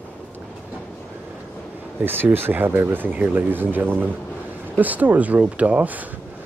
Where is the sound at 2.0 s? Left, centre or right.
Right.